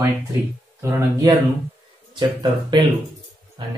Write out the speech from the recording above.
3, ધોરણ 11નું ચેપ્ટર પહેલું અને